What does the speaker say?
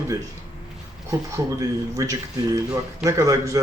Değil. Kupkuru değil, vıcık değil. Bak ne kadar güzel.